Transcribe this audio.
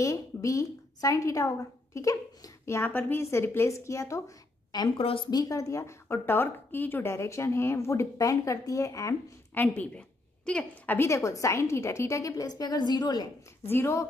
A B sine theta होगा, ठीक है। यहाँ पर भी इसे रिप्लेस किया तो M cross B कर दिया, और टॉर्क की जो डायरेक्शन है वो डिपेंड करती है M and B पे, ठीक है। अभी देखो sine theta, theta के प्लेस पे अगर जीरो लें, जीरो।